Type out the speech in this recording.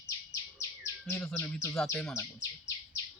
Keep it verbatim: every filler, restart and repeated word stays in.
নির্বাচনের ভিতর যাতে মানা করছে।